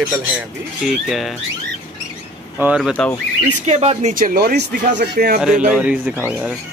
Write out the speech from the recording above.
है अभी। ठीक है, और बताओ। इसके बाद नीचे लॉरिस दिखा सकते हैं आप। अरे लॉरिस दिखाओ यार।